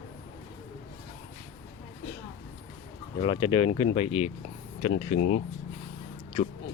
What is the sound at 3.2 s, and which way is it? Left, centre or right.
Speech, centre.